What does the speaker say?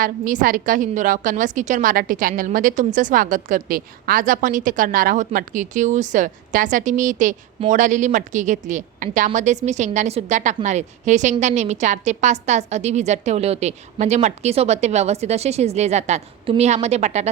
मी Sarika Hindu Rao, converse kitchen Marathi चॅनलमध्ये तुमचं स्वागत करते. आज आपण इथे करणार आहोत मटकीची उसळ. त्यासाठी मी इथे मोड आलेली मटकी घेतली आणि त्यामध्येच मी शेंगदाणेसुद्धा टाकणार आहे. हे शेंगदाणे मी 4 ते 5 तास आधी भिजत ठेवले होते, म्हणजे मटकीसोबत ते व्यवस्थित असे शिजले जातात. तुम्ही ह्यामध्ये बटाटा